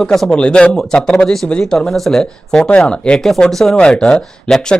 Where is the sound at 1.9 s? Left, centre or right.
Centre.